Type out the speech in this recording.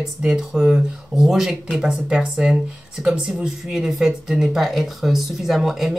D'être rejeté par cette personne. C'est comme si vous fuyez le fait de ne pas être suffisamment aimé.